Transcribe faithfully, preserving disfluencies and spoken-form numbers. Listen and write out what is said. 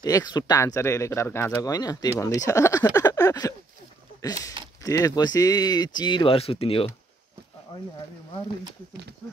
एक सुट्टा हान्छ अरे यसले केटाहरू गाँजाको होइन, त्यही भन्दैछ। त्यसपछि चिल भएर सुत्ने हो। अहिले हामी मार्ने स्टेसन।